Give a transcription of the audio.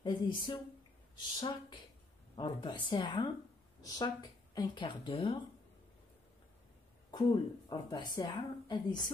Ad isew chaque rbeɛ saɛa, chaque un quart d'heure, kul rbeɛ saɛa ad isew.